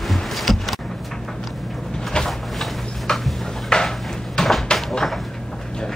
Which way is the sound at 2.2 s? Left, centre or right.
Left.